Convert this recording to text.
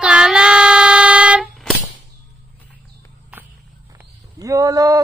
Color. Yellow.